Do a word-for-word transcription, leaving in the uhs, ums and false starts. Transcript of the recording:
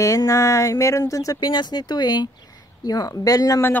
Na meron dun sa Pinas nito eh. Yung bell naman.